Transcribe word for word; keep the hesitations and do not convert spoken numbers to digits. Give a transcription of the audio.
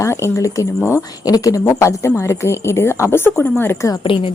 எங்களுக்கு என்னமோ எனக்கு என்னமோ பதட்டமா இருக்கு, இது அபசகுணமா இருக்கு அப்படின்னு.